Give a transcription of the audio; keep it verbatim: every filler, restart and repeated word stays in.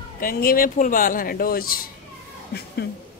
कंघी में फुल बाल है डोज।